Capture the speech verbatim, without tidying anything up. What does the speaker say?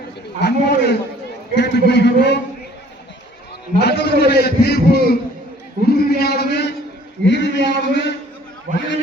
அன்போடு கேட்டுக்கொள்கின்றோம். நடுவருடைய தீர்ப்பு உறுதியானது, இறுதியானது. வலிமை.